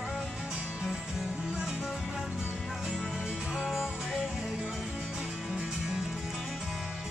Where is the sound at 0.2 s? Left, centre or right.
Centre.